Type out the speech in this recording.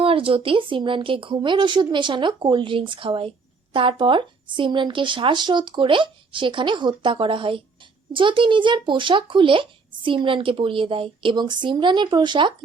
আর জ্যোতি সিমরানকে ঘুমের ওষুধ মেশানো কোল্ড ড্রিঙ্কস খাওয়ায়। তারপর সিমরানকে শ্বাসরোধ করে সেখানে হত্যা করা হয়। জ্যোতি নিজের পোশাক খুলে সিমরানকে পরিয়ে দেয় এবং সিমরানের পোশাক